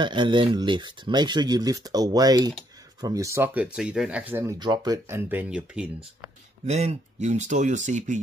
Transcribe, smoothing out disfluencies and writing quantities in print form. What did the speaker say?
And then lift. Make sure you lift away from your socket so you don't accidentally drop it and bend your pins. Then you install your CPU.